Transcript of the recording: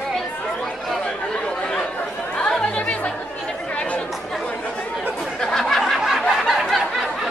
Otherwise, everybody's like looking in different directions.